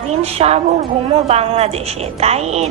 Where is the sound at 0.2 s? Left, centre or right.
Right.